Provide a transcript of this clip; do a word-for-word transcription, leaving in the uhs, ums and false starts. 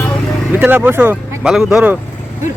মিথিলা বসো, ভালো করে ধরো।